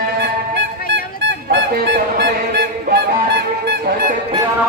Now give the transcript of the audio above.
ତଦୁପରେ ଗଙ୍ଗାଦି।